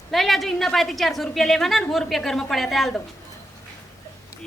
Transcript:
લઈ લેજો, એમના પાસેથી 400 રૂપિયા લેવાના ને 100 રૂપિયા ઘરમાં પડ્યા તે હાલ દઉં.